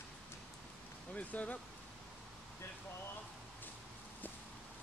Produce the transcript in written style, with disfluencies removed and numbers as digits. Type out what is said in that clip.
Want me to set it up? Did it fall off?